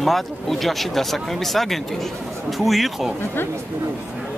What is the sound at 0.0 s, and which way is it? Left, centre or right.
Speech, centre.